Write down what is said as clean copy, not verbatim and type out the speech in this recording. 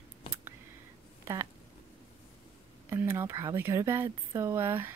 That, and then I'll probably go to bed. So,